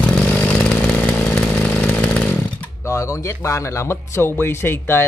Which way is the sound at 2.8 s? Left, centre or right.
Left.